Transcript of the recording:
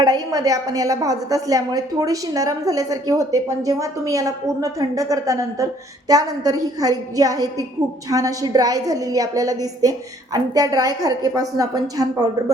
कढाईमध्ये आपण याला भाजत असल्यामुळे थोडीशी नरम झाल्यासारखी होते, पण जेव्हा तुम्ही याला पूर्ण थंड करता नंतर त्यानंतर ही खारीक जी आहे ती खूप छान अशी ड्राय झालेली आपल्याला दिसते आणि त्या ड्राय खारकेपासून आपण छान पावडर.